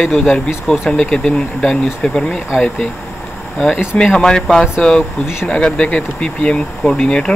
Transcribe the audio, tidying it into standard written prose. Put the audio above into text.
2020 को संडे के दिन डॉन न्यूज़पेपर में आए थे। इसमें हमारे पास पोजीशन अगर देखें तो PPM coordinator.